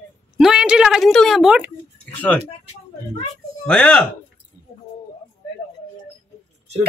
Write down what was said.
No entry लगाइदिउँ त यहाँ board. भयो।